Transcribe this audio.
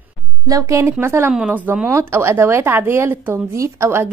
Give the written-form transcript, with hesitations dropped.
لو كانت مثلا منظمات أو أدوات عادية للتنظيف أو.